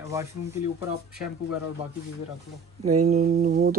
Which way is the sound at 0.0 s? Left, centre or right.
Centre.